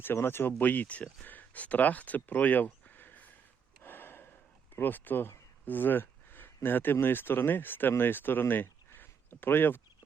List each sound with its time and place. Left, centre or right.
0.0 s speech: left
3.8 s gasp: left
4.7 s speech: left